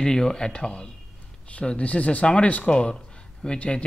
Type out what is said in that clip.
At all. So this is a summary score which I